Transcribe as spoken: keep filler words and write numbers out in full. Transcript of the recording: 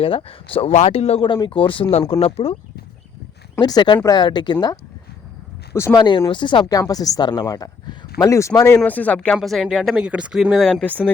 కదా. సో వాటిల్లో కూడా మీ కోర్సు ఉంది అనుకున్నప్పుడు మీరు సెకండ్ ప్రయారిటీ కింద ఉస్మానియా university sub campus ఇస్తారన్నమాట. మళ్ళీ ఉస్మానియా university sub campus ఏంటి అంటే మీకు ఇక్కడ స్క్రీన్ మీద కనిపిస్తుంది.